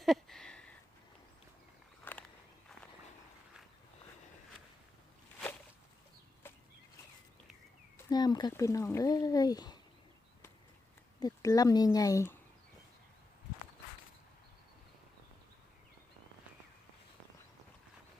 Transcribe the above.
งามคักพี่น้องเอ้ย ลำใหญ่ๆ